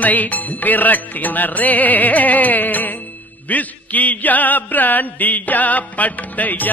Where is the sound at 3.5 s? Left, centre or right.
Left.